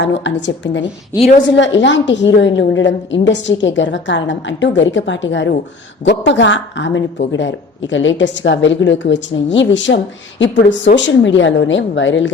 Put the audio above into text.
అని చెప్పిందని, ఈ రోజుల్లో ఇలాంటి హీరోయిన్లు ఉండడం ఇండస్ట్రీకే గర్వకారణం అంటూ గరికపాటి గారు గొప్పగా ఆమెను పొగిడారు. ఇక లేటెస్ట్ గా వెలుగులోకి వచ్చిన ఈ విషయం ఇప్పుడు సోషల్ మీడియాలోనే వైరల్.